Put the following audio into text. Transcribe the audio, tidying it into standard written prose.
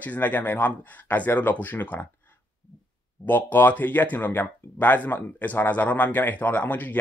چیزی نگن و اینها هم قضیه رو لاپوشونی کنن. با قاطعیت این رو می‌گم. بعضی اظهار نظرها من می‌گم احتمال، اما اینجا.